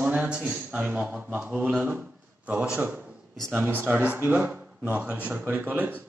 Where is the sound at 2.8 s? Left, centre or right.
Right.